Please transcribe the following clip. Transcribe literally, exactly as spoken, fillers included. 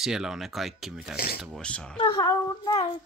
Siellä on ne kaikki, mitä tästä voi saada. Mä haluan näyttää.